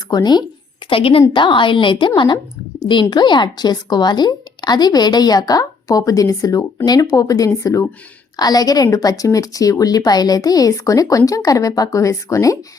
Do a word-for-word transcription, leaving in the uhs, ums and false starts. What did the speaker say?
కొని తగినంత ఆయిల్ని అయితే మనం దీంట్లో యాడ్ చేసుకోవాలి. అది వేడయ్యాక పోపు దినుసులు, నేను పోపు దినుసులు అలాగే రెండు పచ్చిమిర్చి, ఉల్లిపాయలు అయితే వేసుకొని కొంచెం కరివేపాకు వేసుకొని.